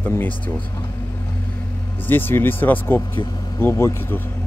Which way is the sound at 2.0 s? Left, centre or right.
Left.